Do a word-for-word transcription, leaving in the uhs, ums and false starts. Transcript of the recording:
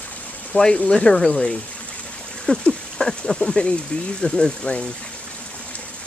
Quite literally. So many bees in this thing.